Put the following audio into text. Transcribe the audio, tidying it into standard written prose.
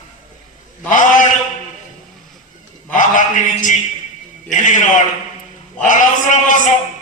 మా వాళ్ళు, మా పార్టీ నుంచి ఎదిగిన వాళ్ళు, వాళ్ళ అవసరం కోసం.